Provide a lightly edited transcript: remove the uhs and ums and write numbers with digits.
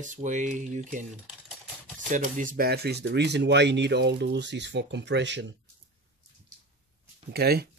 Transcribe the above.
This way you can set up these batteries. The reason why you need all those is for compression. Okay.